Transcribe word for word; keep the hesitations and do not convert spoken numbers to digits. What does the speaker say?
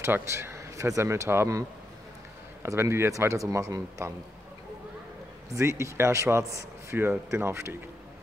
Auftakt versemmelt haben. Also wenn die jetzt weiter so machen, dann sehe ich eher schwarz für den Aufstieg.